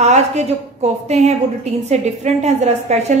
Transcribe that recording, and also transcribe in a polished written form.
आज के जो कोफ्ते हैं वो रूटीन से डिफरेंट हैं, ज़रा स्पेशल।